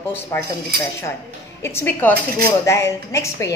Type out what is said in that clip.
Postpartum depression. It's because siguro dahil na-experience.